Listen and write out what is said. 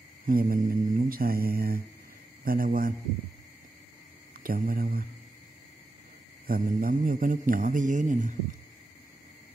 Bây giờ mình muốn xài Palawan, chọn Palawan, rồi mình bấm vô cái nút nhỏ phía dưới này nè.